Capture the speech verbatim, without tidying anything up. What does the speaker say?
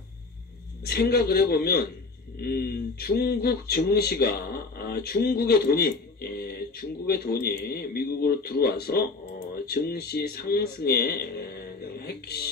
생각을 해보면 음, 중국 증시가 아, 중국의 돈이 예, 중국의 돈이 미국으로 들어와서 어, 증시 상승의 핵심.